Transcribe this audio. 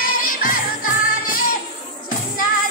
ಬರುತ್ತಾನೆ. ಚಿನ್ನ.